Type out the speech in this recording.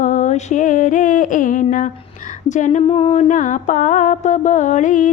હશે રે, એના જન્મોના પાપ બળી.